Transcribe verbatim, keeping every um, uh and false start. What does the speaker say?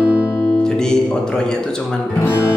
Jadi outro-nya itu cuman.